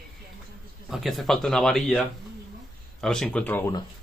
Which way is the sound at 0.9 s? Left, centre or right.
Centre.